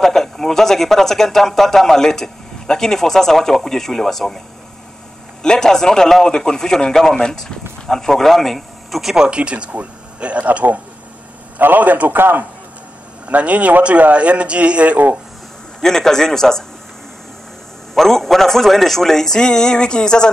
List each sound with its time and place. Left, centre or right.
0.0 s speech: centre
5.4 s speech: centre
9.1 s a man's voice: centre; by 12.4 s right
13.3 s a man's voice: right
15.8 s speech: centre
17.9 s speech: centre